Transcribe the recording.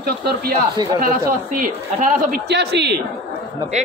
75 रुपया, 1880, 1885।